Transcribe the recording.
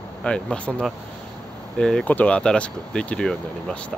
はい、まあそんなことが新しくできるようになりました。